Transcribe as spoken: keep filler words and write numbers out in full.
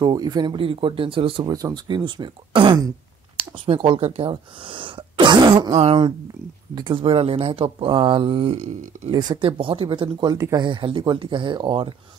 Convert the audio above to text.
तो if anybody required then sell on screen, उसमें उसमें कॉल करके आप डिटेल्स वगैरह लेना है तो आप ले सकते हैं। बहुत ही बेहतरीन क्वालिटी का है, हेल्दी क्वालिटी का है और।